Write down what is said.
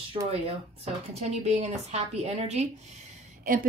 Destroy you. So continue being in this happy energy.